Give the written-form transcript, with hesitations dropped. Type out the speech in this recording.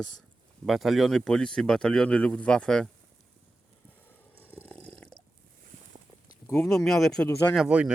SS, bataliony policji, bataliony Luftwaffe. Główną miarę przedłużania wojny.